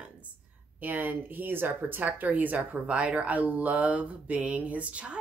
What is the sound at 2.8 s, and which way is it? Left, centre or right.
Speech, right.